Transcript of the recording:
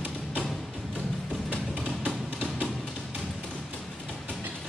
(no speech)